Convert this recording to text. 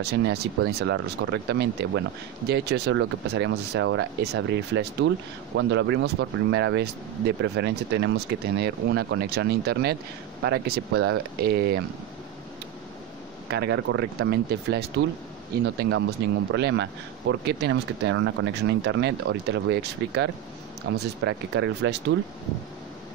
Y así pueda instalarlos correctamente. Bueno, ya hecho eso, lo que pasaríamos a hacer ahora es abrir Flash Tool. Cuando lo abrimos por primera vez, de preferencia tenemos que tener una conexión a internet para que se pueda cargar correctamente Flash Tool y no tengamos ningún problema. ¿Por qué tenemos que tener una conexión a internet? Ahorita les voy a explicar. Vamos a esperar a que cargue el Flash Tool.